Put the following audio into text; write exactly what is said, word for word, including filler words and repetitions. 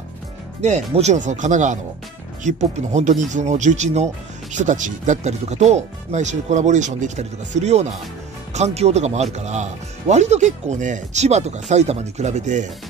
ね、もちろんその神奈川のヒップホップの本当にその重鎮の人たちだったりとかと、まあ一緒にコラボレーションできたりとかするような環境とかもあるから、割と結構ね、千葉とか埼玉に比べて、